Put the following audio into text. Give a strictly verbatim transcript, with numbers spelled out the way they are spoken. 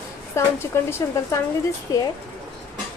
साऊंडची condition तर चांगली दिसते.